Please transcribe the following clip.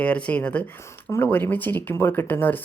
Share ചെയ്യുന്നത്. നമ്മൾ ഒരുമിച്ചിരിക്കുമ്പോൾ കിട്ടുന്ന ഒരു